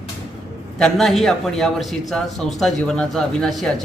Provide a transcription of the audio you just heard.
त्यांनाही आपण यावर्षीचा संस्था जीवनाचा अविनाशी आचार्य.